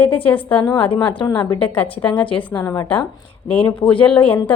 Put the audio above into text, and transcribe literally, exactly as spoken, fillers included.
అయితే చేస్తానో అది మాత్రం నా బిడ్డ ఖచ్చితంగా చేస్తున్నాను అనమాట. నేను పూజల్లో ఎంత.